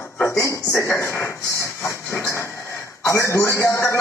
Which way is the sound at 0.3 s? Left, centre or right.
Left.